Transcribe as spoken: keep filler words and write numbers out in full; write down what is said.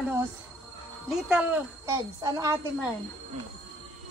Ano, little eggs. Ano, Ate Mern?